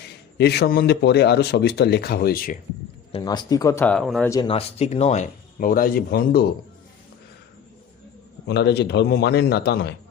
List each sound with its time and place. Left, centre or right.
0.3 s speech: left
3.1 s speech: centre
4.3 s speech: centre; by 6.4 s left
8.4 s speech: left